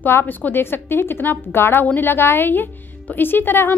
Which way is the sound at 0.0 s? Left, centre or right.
Left.